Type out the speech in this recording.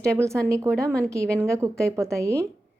Vegetables అన్నీ కూడా మనకి ఈవెన్గా కుక్ అయిపోతాయి.